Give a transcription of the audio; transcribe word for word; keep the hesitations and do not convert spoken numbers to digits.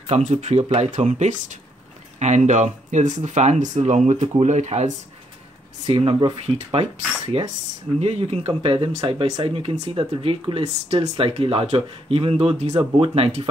Comes with pre-applied thermal paste. And uh, yeah, this is the fan. This is along with the cooler. It has same number of heat pipes. Yes, and here you can compare them side by side, and you can see that the Raidcooler is still slightly larger, even though these are both ninety-five.